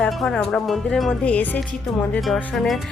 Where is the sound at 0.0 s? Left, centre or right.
Centre.